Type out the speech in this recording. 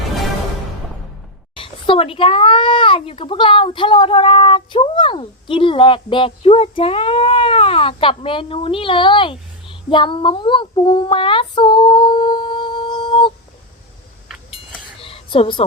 สวัสดีค่ะ อยู่กับพวกเราทะโลทราช่วง กินแหลกแดกยั่วจ้า กับเมนูนี่เลยยำมะม่วงปูม้าสุก ส่วนผสม